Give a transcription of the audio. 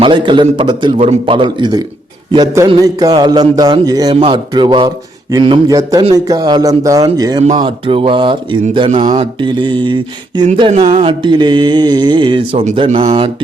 மலைக்கள்ளன் படத்தில் வரும் பாடல் இது. எத்தனை காலம்தான் ஏமாற்றுவார், இன்னும் எத்தனை காலம்தான் ஏமாற்றுவார், இந்த நாட்டிலே, இந்த நாட்டிலே, சொந்த நாட்டிலே.